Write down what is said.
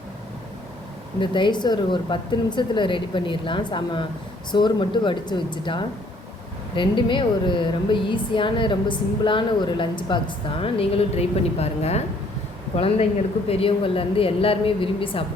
இந்த தயிர் சோறு ஒரு 10 நிமிஷத்தில் ரெடி பண்ணிடலாம். சோறு மட்டும் வடித்து வச்சுட்டா ரெண்டுமே ஒரு ரொம்ப ஈஸியான ரொம்ப சிம்பிளான ஒரு லஞ்ச் பாக்ஸ் தான். நீங்களும் ட்ரை பண்ணி பாருங்கள். குழந்தைங்களுக்கும் பெரியவங்கள்லேருந்து எல்லாருமே விரும்பி சாப்பிடுவாங்க.